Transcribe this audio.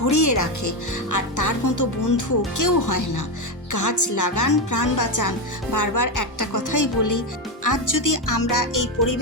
ভরিয়ে রাখে, আর তার মতো বন্ধু কেউ হয় না। গাছ লাগান, প্রাণ বাঁচান। বারবার একটা কথাই বলি, আজ যদি আমরা এই পরিবেশ।